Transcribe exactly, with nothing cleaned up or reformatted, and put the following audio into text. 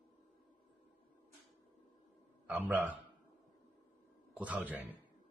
আমরা কোথাও যাইনি।